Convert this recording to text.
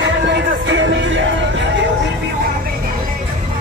Niggas skinny leg. Yeah, we be robbing.